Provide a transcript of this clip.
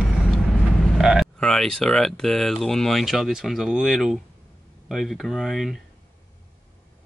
Alrighty, so we're at the lawn mowing job. This one's a little overgrown.